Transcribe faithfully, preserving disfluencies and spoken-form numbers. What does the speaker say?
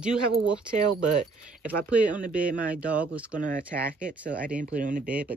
I do have a wolf tail, but if I put it on the bed, my dog was gonna attack it, so I didn't put it on the bed. But